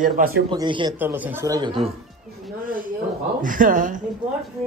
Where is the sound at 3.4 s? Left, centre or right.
Right.